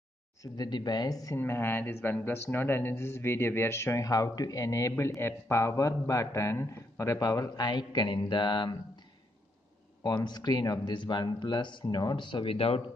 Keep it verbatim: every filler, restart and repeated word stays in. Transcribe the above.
So the device in my hand is OnePlus Nord, and in this video we are showing how to enable a power button or a power icon in the home screen of this OnePlus Nord. So without